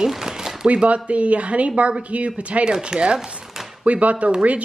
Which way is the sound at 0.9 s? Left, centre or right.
Right.